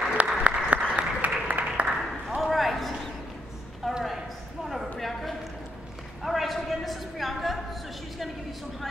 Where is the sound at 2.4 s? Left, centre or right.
Centre.